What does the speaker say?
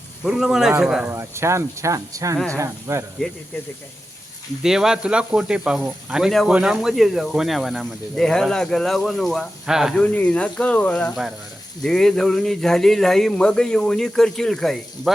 पूर्ण म्हणायचं का? वा, वा, छान छान छान. छान, बरं. हे त्याचं काय? देवा तुला कोठे पाहू आणि कोण्या वनामध्ये जाऊ? कोण्या वनामध्ये जाऊ? देहा लागला वनवा, अजूनही ना कळवळा. बर बर देह धळूनी झाली लाई, मग येऊनी करशील काही.